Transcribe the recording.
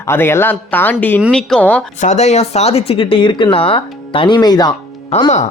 அதையெல்லாம் தாண்டி இன்னைக்கும் சதயம் சாதிச்சுக்கிட்டு இருக்குன்னா தனிமை தான். ஆமா.